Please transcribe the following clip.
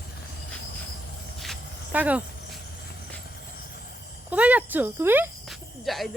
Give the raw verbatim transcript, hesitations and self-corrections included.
তাকাও, কোথায় যাচ্ছ তুমি? যাই।